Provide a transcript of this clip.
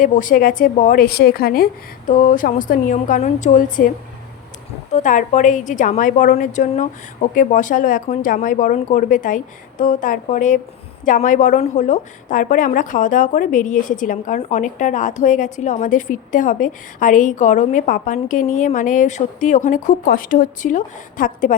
বসে গেছে বর এসে এখানে, তো সমস্ত নিয়মকানুন চলছে। তো তারপরে এই যে জামাই বরণের জন্য ওকে বসালো, এখন জামাই বরণ করবে তাই। তো তারপরে জামাই বরণ হলো, তারপরে আমরা খাওয়া দাওয়া করে বেরিয়ে এসেছিলাম, কারণ অনেকটা রাত হয়ে গেছিলো, আমাদের ফিরতে হবে। আর এই গরমে পাপানকে নিয়ে মানে সত্যিই ওখানে খুব কষ্ট হচ্ছিলো, থাকতে।